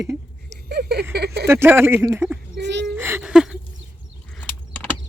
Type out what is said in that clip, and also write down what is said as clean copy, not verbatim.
తొట్ల వలిగిందా?